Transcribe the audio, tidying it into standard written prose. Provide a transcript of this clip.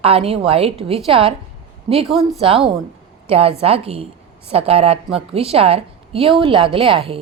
आणि वाईट विचार निघून जाऊन त्या जागी सकारात्मक विचार येऊ लागले आहे.